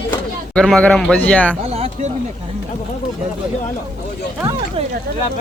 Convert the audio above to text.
ગરમા ગરમ ભજીયા.